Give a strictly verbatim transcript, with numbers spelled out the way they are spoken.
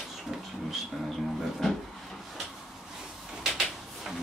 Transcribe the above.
Swap some spares on a bit there.